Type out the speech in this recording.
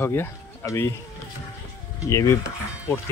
हो गया। अभी ये भी।